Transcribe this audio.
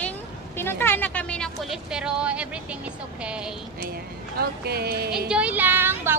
Pinuntahan na kami ng pulis pero everything is okay. Ayan. Okay. Enjoy lang.